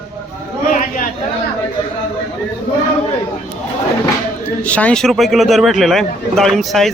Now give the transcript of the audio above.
86 रुपये किलो दर भेटलेला आहे. डाळिंब साईज.